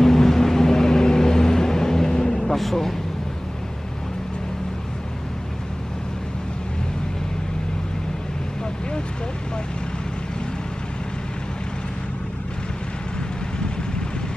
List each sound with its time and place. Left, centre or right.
0.0 s vehicle: centre